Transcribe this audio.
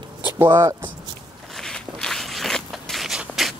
Splat.